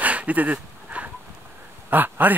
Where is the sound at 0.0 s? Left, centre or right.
Right.